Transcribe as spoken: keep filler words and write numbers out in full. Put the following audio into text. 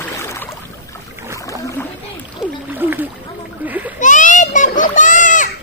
Ted, naguba!